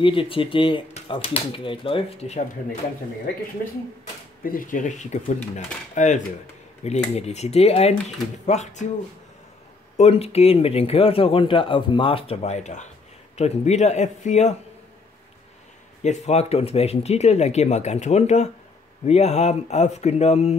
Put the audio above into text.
Jede CD auf diesem Gerät läuft. Ich habe schon eine ganze Menge weggeschmissen, bis ich die richtige gefunden habe. Also, wir legen hier die CD ein, schieben das Fach zu und gehen mit dem Cursor runter auf Master weiter. Drücken wieder F4. Jetzt fragt er uns, welchen Titel, dann gehen wir ganz runter. Wir haben aufgenommen.